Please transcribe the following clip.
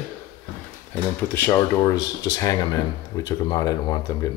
And then put the shower doors, just hang them in. We took them out, I didn't want them getting